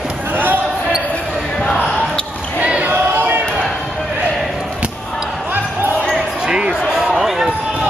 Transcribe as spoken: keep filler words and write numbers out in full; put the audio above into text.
Jesus. Uh-oh.